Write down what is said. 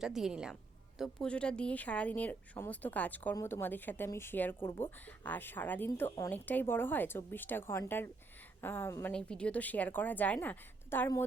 দিয়ে নিলাম। তো পুজোটা দিয়ে সারাদিনের সমস্ত কাজকর্ম তোমাদের সাথে আমি শেয়ার করব। আর সারাদিন তো অনেকটাই বড় হয়, 24টা ঘন্টার মানে ভিডিও তো শেয়ার করা যায় না, তো তার মধ্যে।